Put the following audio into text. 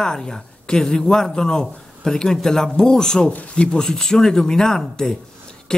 Che riguardano praticamente l'abuso di posizione dominante, che